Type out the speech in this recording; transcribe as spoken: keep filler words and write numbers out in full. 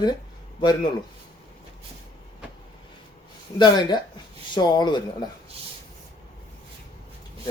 ഇതിന് വരുന്നുള്ളൂ. ഇതാണ് അതിന്റെ ഷോൾ വരുന്നത്, കണ്ടോ?